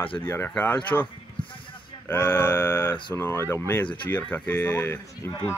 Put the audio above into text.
Di Area Calcio. Sono da un mese circa che in punto.